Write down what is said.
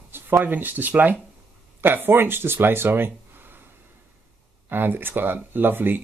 It's a 5-inch display, 4-inch display, sorry. And it's got that lovely